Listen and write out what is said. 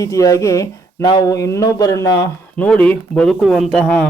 ರೀತಿಯಾಗಿ ನಾವು ಇನ್ನೊಬ್ಬರನ್ನು ನೋಡಿ ಬದುಕುವಂತಹ.